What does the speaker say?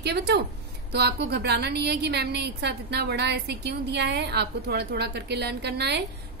ठीक है बच्चों, तो आपको घबराना नहीं है कि मैम ने एक साथ इतना बड़ा ऐसे क्यों दिया है, आपको थोड़ा थोड़ा करके लर्न करना है।